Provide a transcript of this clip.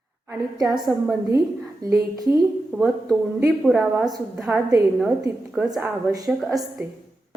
आणि त्यासंबंधी लेखी व तोंडी पुरावासुद्धा देणं तितकंच आवश्यक असते.